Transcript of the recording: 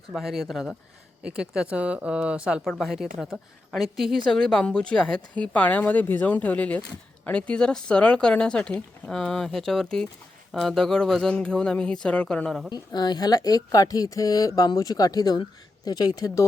बाहेर येत राहतं, एक एक त्याचं सालपट बाहेर येत राहतं. आणि तीही सगळी बांबूची आहेत, ही पाण्यामध्ये भिजवून ठेवलेली आहेत. आणि ती जरा सरळ करण्यासाठी ह्याच्यावरती दगड वजन घेऊन आम्ही ही सरळ करणार आहोत. ह्याला एक काठी इथे बांबूची काठी देऊन त्याच्या इथे दोन.